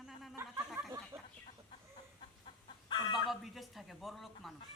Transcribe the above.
না না না না, থাক, থাক, থাক, থাক। ওর বাবা বিদেশ থাকে, বড় লোক মানুষ।